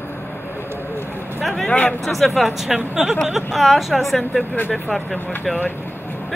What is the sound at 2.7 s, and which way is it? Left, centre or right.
Speech, centre.